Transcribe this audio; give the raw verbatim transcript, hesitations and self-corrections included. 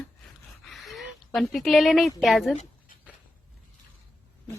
पण पिकलेले नाहीत ते अजून.